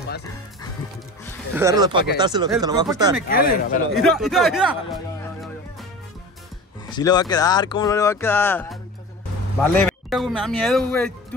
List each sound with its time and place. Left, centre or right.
1.5 s speech: centre
3.3 s speech: left
3.9 s speech: centre
6.9 s speech: centre